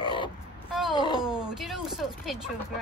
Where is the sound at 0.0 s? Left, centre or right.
Centre.